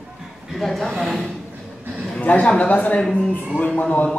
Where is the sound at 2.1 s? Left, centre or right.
Left.